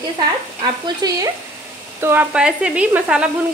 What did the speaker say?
के साथ। आपको चाहिए तो आप ऐसे भी मसाला भून।